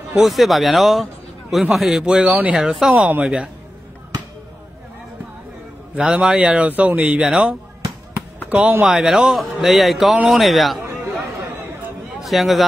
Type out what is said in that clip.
ဖိုးစစ်ပါဗျာနော်။ဝင်းမောင်ရေပွဲကောင်းနေရတော့စောင့်အောင်မယ်ဗျ။ဇာသမားတွေကတော့စုံနေပြီဗျာနော်။ကောင်းပါဗျာနော်။လက်ရိုက်ကောင်းလုံးနေဗျ။ရှမ်းကစား